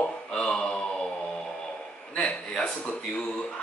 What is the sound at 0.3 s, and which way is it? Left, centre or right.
Mantra, centre.